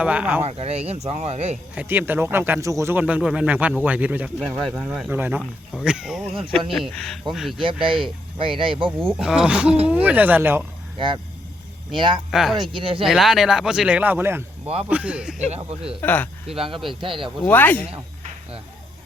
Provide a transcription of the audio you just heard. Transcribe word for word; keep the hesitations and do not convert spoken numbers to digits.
ว่าเอา มาฮอดก็ได้เงินสองร้อยเลย ให้เตรียมตลกนำกันสู้กูสู้คนเบิ่งด้วยแม่นแบ่งพันบ่กูให้ผิดไว้จัก แบ่งร้อยพันร้อย แบ่งร้อยเนาะโอเค โอ้เงินส่วนนี้ผมสิเก็บได้ไว้ได้บ่บุ โอ้ยจังซั่นแล้ว ครับนี่ละ อ่า ก็ได้กินได้ใช้ ในละในละบ่ซื้อเหล็กเหล้ามาแล้ว บ่บ่ซื้อเด็กแล้วบ่ซื้อ เออ พี่บางก็เบรกไทยแล้วบ่ซื้อ ว้าย แนวเออ